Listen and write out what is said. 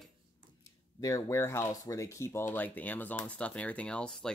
Their warehouse where they keep all like the Amazon stuff and everything else. Like